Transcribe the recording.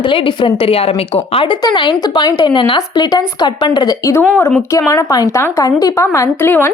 Different தெரிய ஆரம்பிக்கும். அடுத்த நைன்த் பாயிண்ட் என்னன்னா split ends cut பண்றது. இதுவும் ஒரு முக்கியமான பாயிண்ட் தான். கண்டிப்பா மந்த்லி ஒன்ஸ்.